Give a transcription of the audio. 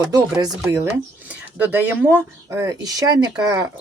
Добре збили. Додаємо із чайника.